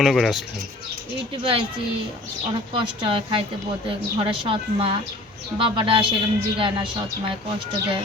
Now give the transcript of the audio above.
মনে করে আসলেন? ইউটিউবে আইছি, অনেক কষ্ট হয় খাইতে পড়তে, ঘরে সৎ মা, বাবাটা সেরকম জিগায় না, সৎ মায় কষ্ট দেয়।